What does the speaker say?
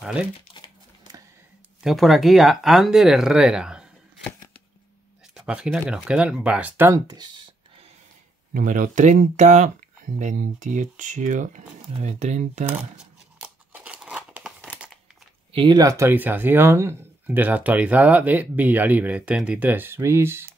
¿Vale? Tenemos por aquí a Ander Herrera. Esta página que nos quedan bastantes. Número 30, 28, 9, 30. Y la actualización desactualizada de Villalibre, 33 bis.